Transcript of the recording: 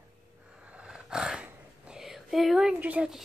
We're going to just have to.